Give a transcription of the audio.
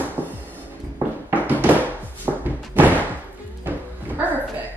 Perfect.